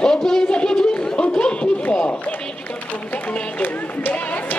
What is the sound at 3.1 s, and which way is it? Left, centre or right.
Speech, left.